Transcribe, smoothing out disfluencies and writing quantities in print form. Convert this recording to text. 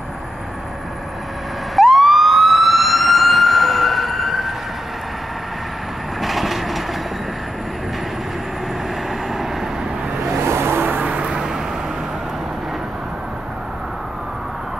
(no speech)